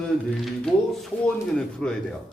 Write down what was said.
늘리고 소원근을 풀어야 돼요.